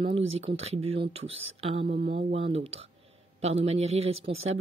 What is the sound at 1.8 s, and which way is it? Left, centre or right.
Speech, right.